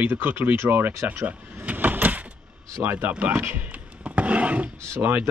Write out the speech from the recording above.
The cutlery drawer, etc. Slide that back. Slide